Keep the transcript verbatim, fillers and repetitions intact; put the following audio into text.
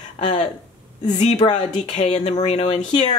Uh, Zebra D K and the merino in here.